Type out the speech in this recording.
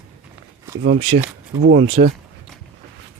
I wam się włączę.